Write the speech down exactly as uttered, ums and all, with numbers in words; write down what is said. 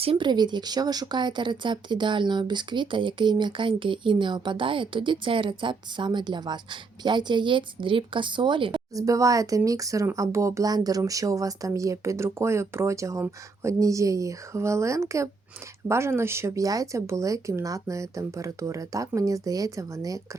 Всім привіт! Якщо ви шукаєте рецепт ідеального бісквіта, який м'якенький і не опадає, тоді цей рецепт саме для вас. п'ять яєць, дрібка солі. Збиваєте міксером або блендером, що у вас там є під рукою, протягом однієї хвилинки. Бажано, щоб яйця були кімнатної температури. Так, мені здається, вони краще.